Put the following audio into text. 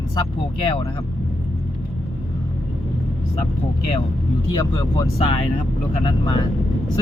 ซับโพแก้วนะครับ ซับโพแก้วอยู่ที่อำเภอโพนทรายนะครับรถคันนั้นมา